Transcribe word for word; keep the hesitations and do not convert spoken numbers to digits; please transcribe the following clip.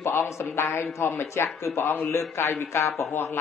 ព្រះអង្គសម្ដែងធម្មចក្រ គឺព្រះអង្គលើកកាយវិការពហោះ។